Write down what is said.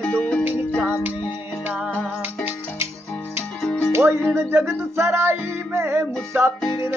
दो दिन का मेला। ओ इन जगत सराई में मुसाफिर।